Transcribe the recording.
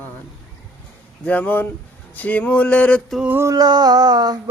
যেমন শিমুলের তুলা।